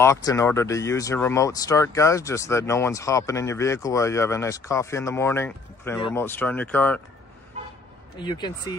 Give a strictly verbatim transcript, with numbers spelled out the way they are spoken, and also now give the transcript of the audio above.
Locked in order to use your remote start, guys, just that no one's hopping in your vehicle while you have a nice coffee in the morning, putting a remote start in your car. You can see.